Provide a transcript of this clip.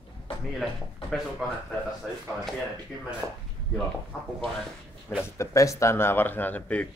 Miele pesukonetta ja tässä yksi tällainen pienempi 10 kilo apukone, millä sitten pestään nämä varsinaisen.